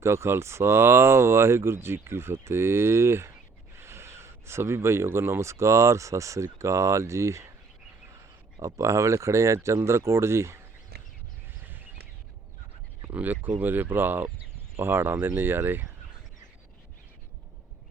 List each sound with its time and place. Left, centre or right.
0.0 s speech: right
8.6 s speech: right
13.1 s speech: right